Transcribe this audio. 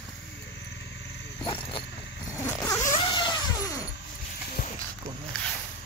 Uskonen.